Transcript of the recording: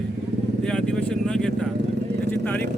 ते अधिवेशन न घेता त्याची तारीख.